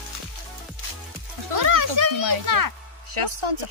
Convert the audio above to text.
Что вы тут снимаете? Сейчас. Солнце.